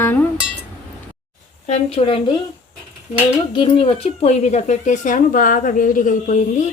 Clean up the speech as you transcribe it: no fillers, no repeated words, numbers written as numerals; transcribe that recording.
Friends చూడండి, నేను గిన్నె వచ్చి పొయ్యి మీద పెట్టేసాను, బాగా వేడిగా అయిపోయింది.